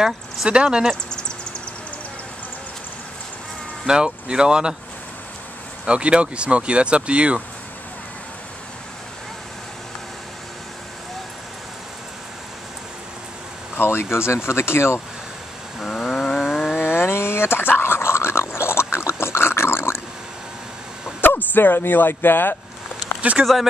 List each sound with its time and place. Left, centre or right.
0.5 s speech: centre
3.8 s speech: centre
5.9 s speech: right
13.7 s a sound: left
14.1 s speech: left
15.8 s a sound: centre
16.4 s vehicle: centre
16.7 s dog: left
21.2 s speech: left
23.4 s speech: centre